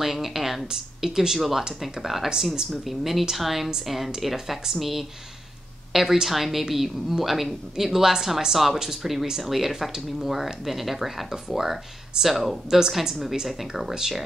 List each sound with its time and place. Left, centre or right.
0.0 s a sound: centre
0.7 s speech: centre
12.6 s speech: right
13.1 s speech: centre